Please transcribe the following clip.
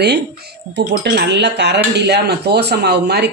உப்பு போட்டு நல்லா கரண்டியில் நம்ம தோசை மாவு மாதிரி.